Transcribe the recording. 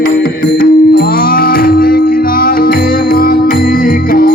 देखिला से माती.